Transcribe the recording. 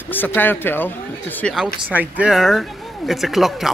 Setai Hotel. You can see outside there, it's a clock tower.